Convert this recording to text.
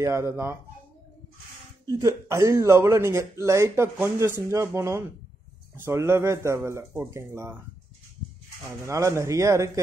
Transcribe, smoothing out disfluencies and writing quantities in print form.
தான். இது ஹை லெவலில் நீங்கள் லைட்டாக கொஞ்சம் செஞ்சால் போனோம், சொல்லவே தேவையில்லை, ஓகேங்களா? அதனால் நிறையா இருக்குது.